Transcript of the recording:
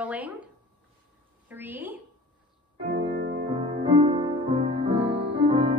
Rolling. 3.